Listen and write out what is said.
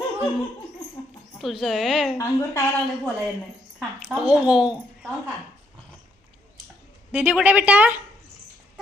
तुझं आहे. अंगूर काय लागले बोलायला नाही. खा. हो हो. चावून खा. दीदी कुठे बेटा?